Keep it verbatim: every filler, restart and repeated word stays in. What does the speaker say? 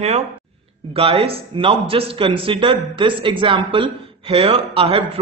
Here guys, now just consider this example. Here I have